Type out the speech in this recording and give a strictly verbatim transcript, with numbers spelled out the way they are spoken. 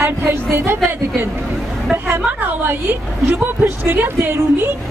Erdhejzêde vedikin. Bi heman awayî ji bo piştgiriya derûnî.